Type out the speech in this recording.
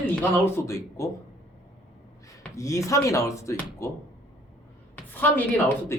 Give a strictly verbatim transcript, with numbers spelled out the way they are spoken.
이가 나올 수도 있고 이, 삼이 나올 수도 있고 삼, 일이 나올 수도.